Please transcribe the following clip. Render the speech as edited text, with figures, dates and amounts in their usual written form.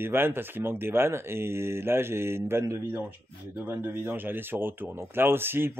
Vannes parce qu'il manque des vannes. Et là, j'ai une vanne de vidange. J'ai deux vannes de vidange aller sur retour. Donc là aussi,